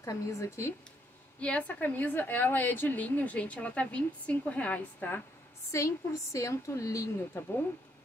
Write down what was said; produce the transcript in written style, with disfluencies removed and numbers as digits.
Camisa aqui. E essa camisa, ela é de linho, gente, ela tá R$ 25, tá? 100% linho, tá bom?